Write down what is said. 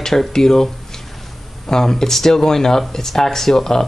Tert-butyl. It's still going up, it's axial up.